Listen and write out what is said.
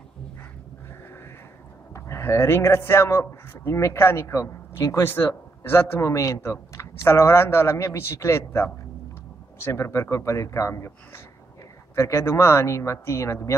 Ringraziamo il meccanico che in questo esatto momento sta lavorando alla mia bicicletta, sempre per colpa del cambio, perché domani mattina dobbiamo.